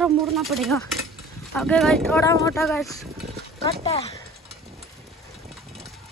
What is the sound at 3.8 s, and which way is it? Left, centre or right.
Speech, left.